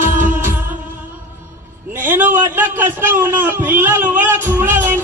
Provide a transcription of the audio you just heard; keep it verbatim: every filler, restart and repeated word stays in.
నేను పడ్డ కష్టం నా పిల్లలు పడకూడదంటే.